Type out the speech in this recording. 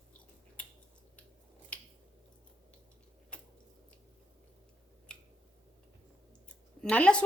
நல்லா.